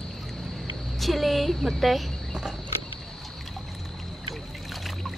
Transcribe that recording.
Chili ម្ទេស។